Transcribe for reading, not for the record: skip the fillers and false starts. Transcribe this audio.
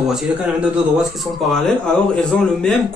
إلا كان عندنا deux droites qui sont parallèles, alors elles ont le même.